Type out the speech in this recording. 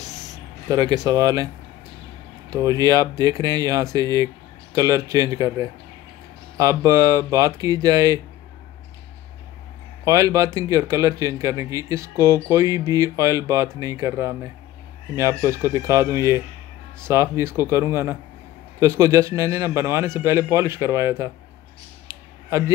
तरह के सवाल हैं। तो ये आप देख रहे हैं, यहाँ से ये कलर चेंज कर रहे हैं। अब बात की जाए ऑयल बाथिंग की और कलर चेंज करने की, इसको कोई भी ऑयल बाथ नहीं कर रहा। मैं आपको इसको दिखा दूँ, ये साफ़ भी इसको करूँगा ना, तो इसको जस्ट मैंने ना बनवाने से पहले पॉलिश करवाया था। अब ये।